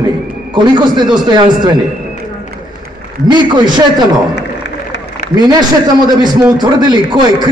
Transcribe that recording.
Koliko ste dostojanstveni. Mi koji šetamo, mi ne šetamo da bismo utvrdili ko je kriv.